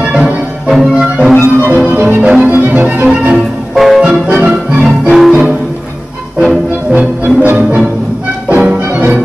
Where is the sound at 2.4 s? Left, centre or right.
Right.